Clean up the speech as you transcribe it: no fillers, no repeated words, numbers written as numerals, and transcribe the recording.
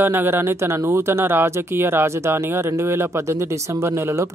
నగరాన్ని తన నూతన రాజకీయ రాజధానిగా 2018 డిసెంబర్ నెలలో.